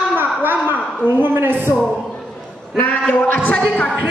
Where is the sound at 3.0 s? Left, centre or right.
Left.